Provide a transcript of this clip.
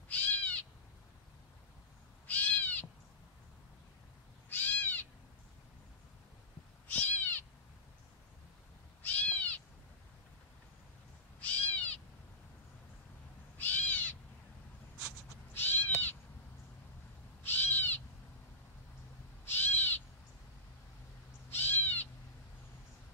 (no speech)